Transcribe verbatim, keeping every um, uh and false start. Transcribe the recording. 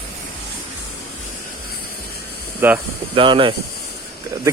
ഇതാ ഇതാണ് ഇത്.